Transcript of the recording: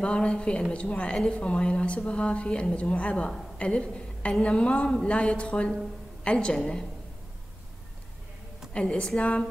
عبارة في المجموعة ألف وما يناسبها في المجموعة باء. ألف: النمام لا يدخل الجنة. الإسلام.